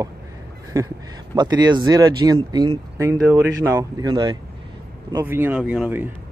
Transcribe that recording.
Bateria zeradinha ainda original de Hyundai. Novinha, novinha, novinha.